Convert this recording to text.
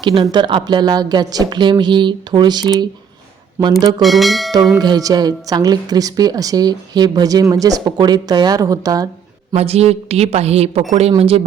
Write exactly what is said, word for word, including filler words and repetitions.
की नंतर आपल्याला गॅसची फ्लेम ही थोडीशी मंद करून तळून घ्यायचे आहे. चांगले क्रिस्पी असे हे भजे म्हणजेच पकोडे तयार होतात. माझी एक टीप आहे, पकोडे म्हणजे.